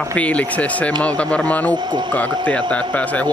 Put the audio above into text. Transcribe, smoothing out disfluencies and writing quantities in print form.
Fiilikseissä ei malta varmaan nukkukaan, kun tietää, että pääsee.